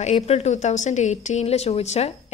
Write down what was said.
April 2018 ചോദിച്ച.